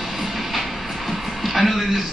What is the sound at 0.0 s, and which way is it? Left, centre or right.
A man's voice, centre.